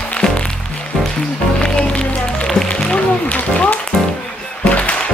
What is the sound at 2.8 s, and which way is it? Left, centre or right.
Music, left.